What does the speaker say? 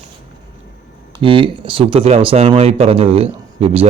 ഈ സൂക്തത്തിൽ അവസാനമായി പറഞ്ഞത് വ്യഭിചാര.